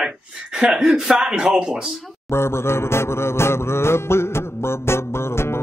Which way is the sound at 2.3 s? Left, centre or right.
Left.